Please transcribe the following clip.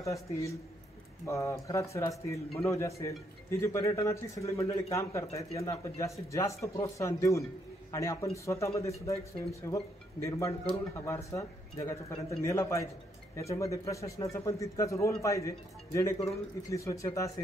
असतील, खरात सर असतील, मनोज असेल, ही जी पर्यटनातली सगळी मंडळी काम करतायत यांना आपण जास्तीत जास्त प्रोत्साहन देऊन आणि आपण स्वतःमध्ये सुद्धा एक स्वयंसेवक निर्माण करून हा वारसा जगाच्यापर्यंत नेला पाहिजे. याच्यामध्ये प्रशासनाचा पण तितकाच रोल पाहिजे, जेणेकरून इथली स्वच्छता असेल.